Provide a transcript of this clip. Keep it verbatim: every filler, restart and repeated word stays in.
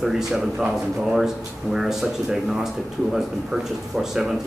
thirty-seven thousand dollars, and whereas such a diagnostic tool has been purchased for seventy.